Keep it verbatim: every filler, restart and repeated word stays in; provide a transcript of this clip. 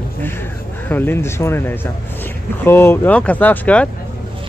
Лин душмане нависам. Хоб, ё кас нархш кард?